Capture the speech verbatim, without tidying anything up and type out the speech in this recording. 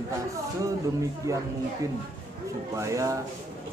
Sedemikian mungkin supaya.